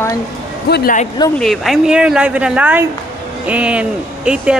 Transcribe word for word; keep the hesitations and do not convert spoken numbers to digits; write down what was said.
Good life, long live. I'm here live and alive in A T L.